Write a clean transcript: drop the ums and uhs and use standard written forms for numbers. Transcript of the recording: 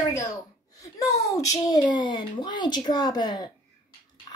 There we go. No, Jaden! Why'd you grab it?